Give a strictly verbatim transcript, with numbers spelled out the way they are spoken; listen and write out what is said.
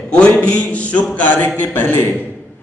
कोई भी शुभ कार्य के पहले।